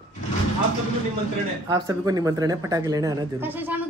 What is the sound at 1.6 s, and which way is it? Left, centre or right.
Speech, centre.